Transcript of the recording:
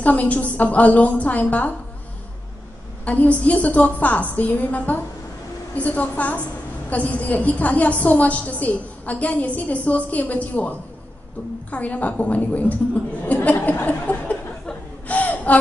Coming through a long time back. And he used to talk fast. Do you remember? He used to talk fast because he has so much to say. Again, you see, the souls came with you all. Carry them back home when you're going.